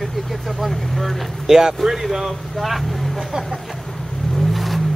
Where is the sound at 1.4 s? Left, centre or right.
Centre.